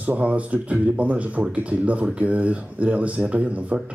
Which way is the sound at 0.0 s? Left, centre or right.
Right.